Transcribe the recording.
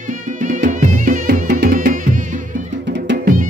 (no speech)